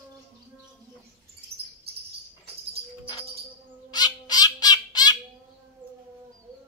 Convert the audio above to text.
(no speech)